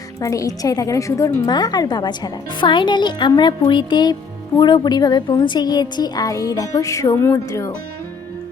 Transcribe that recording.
মানে ইচ্ছাই থাকে না, শুধু ওর মা আর বাবা ছাড়া। ফাইনালি আমরা পুরীতে পুরোপুরিভাবে পৌঁছে গিয়েছি। আর এই দেখো সমুদ্র।